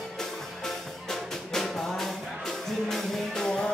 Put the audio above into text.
If I didn't hate the